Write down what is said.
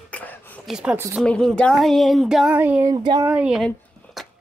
These pencils make me die and die and die and.